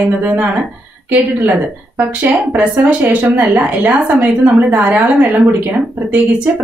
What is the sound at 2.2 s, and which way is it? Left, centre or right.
A woman's voice, right.